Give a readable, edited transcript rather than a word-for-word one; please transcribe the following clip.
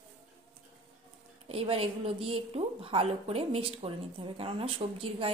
এইবার এগুলো দিয়ে একটু ভালো করে মিক্সড করে নিতে হবে, কেননা সবজির গায়ে।